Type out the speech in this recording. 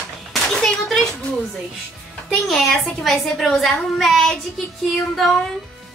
E tem outras blusas. Tem essa que vai ser pra usar no Magic Kingdom.